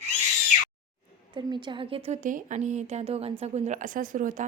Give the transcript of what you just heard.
तर मी चहा घेत होते आणि त्या दोघांचा गोंधळ असा सुरू होता.